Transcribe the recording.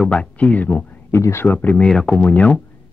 Batismo e de sua primeira comunhão.